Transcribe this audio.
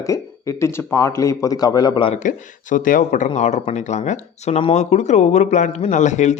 இருக்குது. 8 இன்ச்சு பாட்லேயே இப்போதைக்கு அவைலபிளாக இருக்குது. ஸோ தேவைப்படுறவங்க ஆர்டர் பண்ணிக்கலாங்க. ஸோ நம்ம கொடுக்குற ஒவ்வொரு பிளான்ட்டுமே நல்ல ஹெல்த்தி.